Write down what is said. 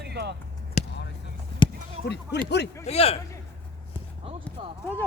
허리 허리 허리. 해결. 안 놓쳤다.